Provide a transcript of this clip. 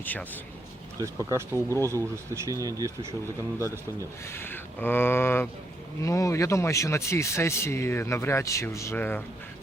Час. То есть пока что угрозы ужесточения действующего законодательства нет? Ну, я думаю, що на цій сесії навряд чи вже.